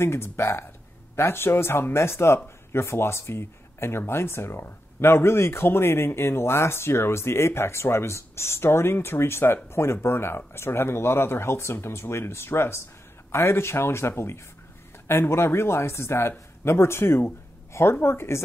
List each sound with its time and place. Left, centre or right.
0.0 s speech: left